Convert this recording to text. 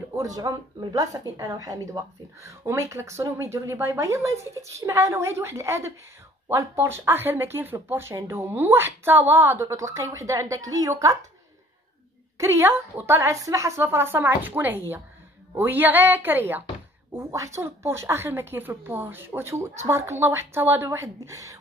ورجعوا من البلاصة فين أنا وحميد واقفين، وما يكلكسوني وما يديروا لي bye bye، يلا زيدي تمشي معانا. وهذه واحد الأدب. والبورش آخر ما كاين في البورش عندهم واحد التواضع، وتلقاي وحده عندها Clio 4 كريه وطالعه السما حاسبه في راسها ما عرفت شكون هي، وهي غير كريه. وعرفتوا البورش آخر ما كاين في البورش، وتو تبارك الله واحد التواضع، واحد.